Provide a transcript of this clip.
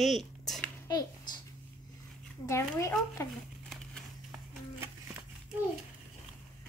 8. 8. Then we open it.